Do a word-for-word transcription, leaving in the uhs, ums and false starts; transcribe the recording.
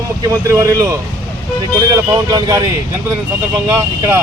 ముఖ్యమంత్రి వర్యులు శ్రీ కొణిదెల పవన్ కళ్యాణ్ గారి జన్మదినం సందర్భంగా ఇక్కడ.